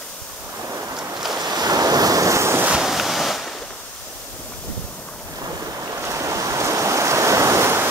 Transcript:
(no speech)